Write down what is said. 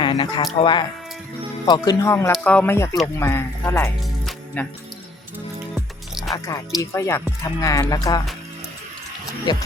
นะคะ เพราะว่า พอขึ้นห้องแล้วก็ไม่อยากลงมาเท่าไหร่ นะ อากาศดีก็อยากทำงานแล้วก็ อยาก